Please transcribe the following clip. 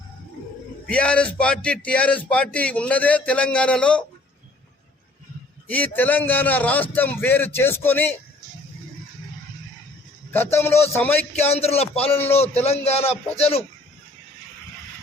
BRS party, TRS party ఉన్నదే తెలంగాణలో. ఈ తెలంగాణ రాష్ట్రం వేరు చేసుకొని గతంలో సమైక్యాంధ్రుల పాలనలో తెలంగాణ ప్రజలు.